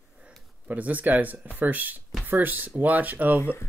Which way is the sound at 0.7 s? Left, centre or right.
Right.